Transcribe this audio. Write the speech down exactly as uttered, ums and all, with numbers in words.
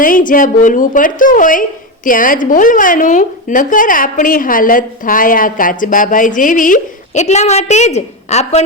નહીં, જ્યાં બોલવું પડતું હોય ત્યાં જ બોલવાનું, નકર આપણી હાલત થાય આ કાચબાભાઈ જેવી. એટલા માટે જ આપણને.